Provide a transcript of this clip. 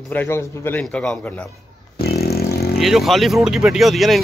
Fresh होंगे, सबसे पहले इनका काम करना है। ये जो खाली फ्रूट की पेटियाँ होती है ना,